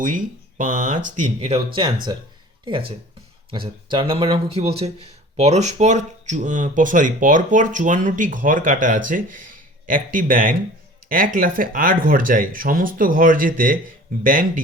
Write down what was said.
2 5 3, এটা হচ্ছে অ্যান্সার, ঠিক আছে। আচ্ছা, 4 নম্বরের অঙ্ক কী বলছে? পরপর 54টি ঘর কাটা আছে, একটি ব্যাঙ এক লাফে 8 ঘর যায়, সমস্ত ঘর যেতে ব্যাঙটি।